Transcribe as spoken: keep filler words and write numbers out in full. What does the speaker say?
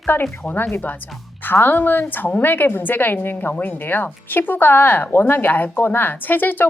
색깔이 변하기도 하죠. 다음은 정맥에 문제가 있는 경우인데요. 피부가 워낙 얇거나 체질적으로